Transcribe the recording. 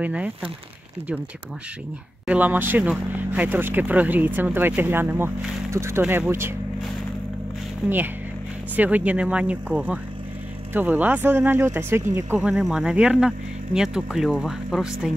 И на этом идемте к машине. Вела машину, хай трошки прогріється. Ну, давайте глянемо. Тут хто-небудь. Ні, сьогодні нема нікого. То вилазили на лёд, а сьогодні нікого нема. Наверно, нету клёва. Просто.